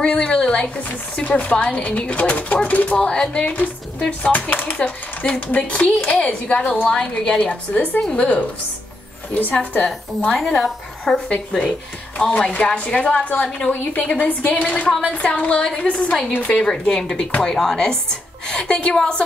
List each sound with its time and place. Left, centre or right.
0.0 s a woman's voice: centre
1.2 s speech: left
3.4 s a woman's voice: left
9.8 s a woman's voice: centre
12.2 s speech: left
13.2 s a woman's voice: left
14.9 s a woman's voice: centre
15.2 s speech: left
16.1 s a woman's voice: centre